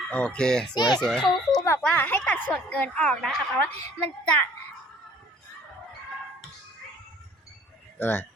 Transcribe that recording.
โอเค สวยสวย ครูบอกว่าให้ตัดส่วนเกินออกนะคะเพราะว่ามันจะ อะไร